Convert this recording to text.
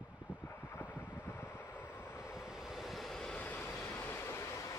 (no speech)